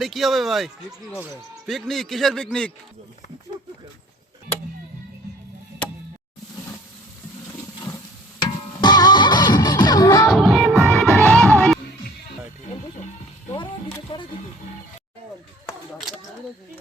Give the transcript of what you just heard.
কি হবে ভাই? পিকনিক হবে। পিকনিক? কিসের পিকনিক?